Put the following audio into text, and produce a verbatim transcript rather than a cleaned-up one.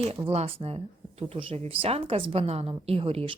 І, власне, тут уже вівсянка з бананом і горішком.